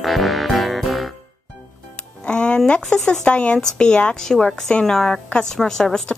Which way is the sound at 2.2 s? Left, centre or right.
Centre.